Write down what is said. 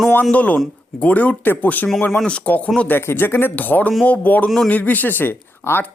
আন্দোলন গড়ে উঠতে পশ্চিমবঙ্গের মানুষ কখনো দেখে, যেখানে ধর্ম বর্ণ নির্বিশেষে।